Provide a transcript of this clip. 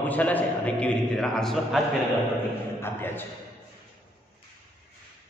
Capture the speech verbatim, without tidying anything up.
પૂછેલા છે અને કેવી રીતે તેના આન્સર આ જ પેરેગ્રાફ પરથી આપ્યા છે.